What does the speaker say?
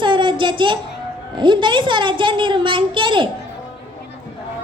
स्वराज्य निर्माण केले.